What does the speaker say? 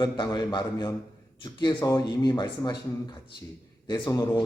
땅을 마르면 주께서 이미 말씀하신 같이 내 손으로.